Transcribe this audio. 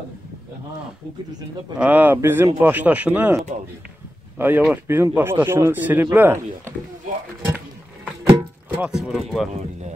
Ha, bu bir üzündə Ha, bizim başdaşını, ha, yavaş, bizim başdaşını siliblər. Xaç vurublar.